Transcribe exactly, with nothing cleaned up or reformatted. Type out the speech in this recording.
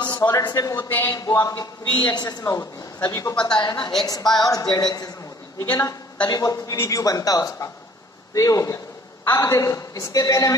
Solid shape होते हैं वो आपके थ्री एक्सेस में होते हैं, सभी को पता है ना, एक्स वाई और जेड एक्सेस में होते हैं, ठीक है ना, तभी वो three D view बनता है उसका। तो ये हो गया। अब देखो इसके पहले।